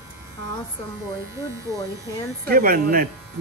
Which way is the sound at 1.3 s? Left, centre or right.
Centre.